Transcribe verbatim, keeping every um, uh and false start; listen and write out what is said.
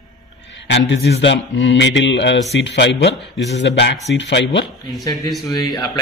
And this is the middle uh, seed fiber. This is the back seed fiber. Inside this we apply.